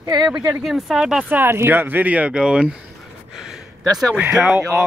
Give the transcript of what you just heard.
Here, we got to get them side by side here. Got video going. That's how we do it, y'all.